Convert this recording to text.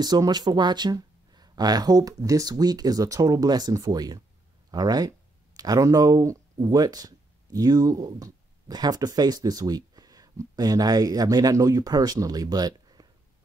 So much for watching. I hope this week is a total blessing for you. All right? I don't know what you have to face this week, and I may not know you personally, but